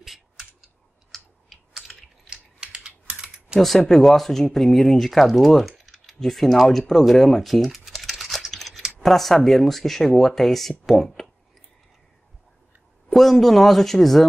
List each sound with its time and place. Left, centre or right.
0.0 s scissors: centre
1.1 s computer keyboard: centre
2.2 s typing: centre
3.5 s speech: centre
13.1 s speech: centre